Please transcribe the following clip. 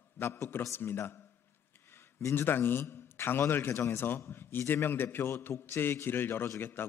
낯부끄럽습니다. 민주당이 당헌을 개정해서 이재명 대표 독재의 길을 열어주겠다고.